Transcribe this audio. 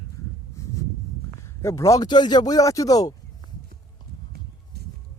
এ vlog চলছে, বুঝতে পারছো তো?